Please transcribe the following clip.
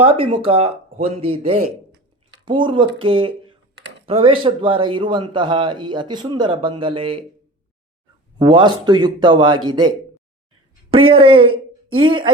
ಪೂರ್ವಾಭಿಮುಖ ಹೊಂದಿದೆ. ಪೂರ್ವಕ್ಕೆ ಪ್ರವೇಶದ್ವಾರ ಇರುವಂತಹ ಈ ಅತಿಸುಂದರ ಬಂಗಲೆ ವಾಸ್ತುಯುಕ್ತವಾಗಿದೆ. ಪ್ರಿಯರೇ, ಈ